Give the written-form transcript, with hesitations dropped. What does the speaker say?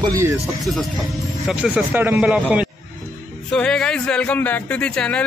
ये सबसे सस्ता, सबसे सस्ता डंबल आपको मिल। So hey guys, welcome back to the channel.